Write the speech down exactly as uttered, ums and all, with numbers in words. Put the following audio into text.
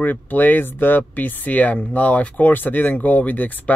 Replace the P C M. Now, of course, I didn't go with the expensive